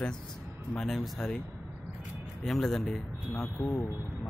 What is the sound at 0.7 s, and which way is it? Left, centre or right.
Speech, centre.